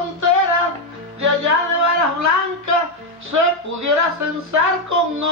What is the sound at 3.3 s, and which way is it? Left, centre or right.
Speech, right.